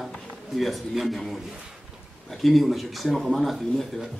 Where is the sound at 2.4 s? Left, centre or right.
Centre.